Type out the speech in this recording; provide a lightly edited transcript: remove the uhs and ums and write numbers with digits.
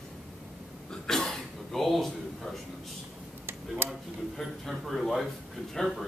The goals of the Impressionists, they wanted to depict contemporary life.